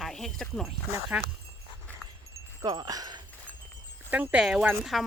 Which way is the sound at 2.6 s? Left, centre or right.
Right.